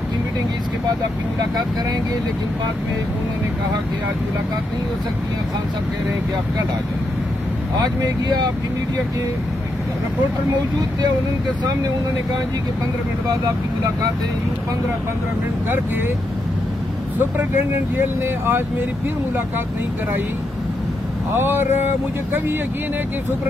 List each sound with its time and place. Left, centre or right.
17.4 s speech: right
21.4 s speech: right